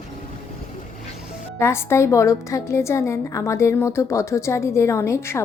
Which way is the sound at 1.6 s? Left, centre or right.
Left.